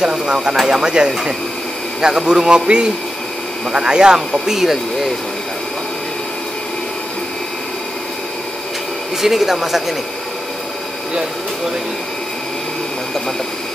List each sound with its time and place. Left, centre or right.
0.0 s a man's voice: centre
4.3 s a man's voice: centre
9.2 s a man's voice: centre